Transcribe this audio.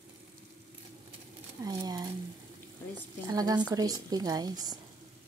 Ayan. Crispy. Talagang crispy, guys.